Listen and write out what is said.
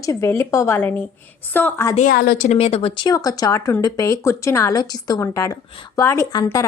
వెళ్ళిపోవాలని. సో అదే ఆలోచన మీద వచ్చి ఒక చోట ఉండిపోయి కూర్చుని ఆలోచిస్తూ ఉంటాడు. వాడి అంతర.